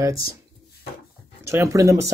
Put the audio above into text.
So I am putting them aside.